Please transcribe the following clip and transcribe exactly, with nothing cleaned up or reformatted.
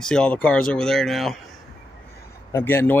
You see all the cars over there now. I'm getting noisy.